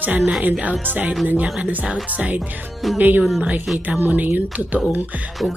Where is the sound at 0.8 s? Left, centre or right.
Right.